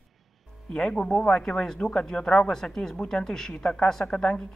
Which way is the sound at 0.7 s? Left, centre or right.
Left.